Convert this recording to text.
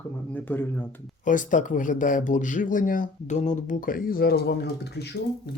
Не порівняти. Ось так виглядає блок живлення до ноутбука, і зараз вам його підключу.